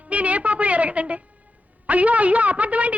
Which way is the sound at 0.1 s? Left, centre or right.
Right.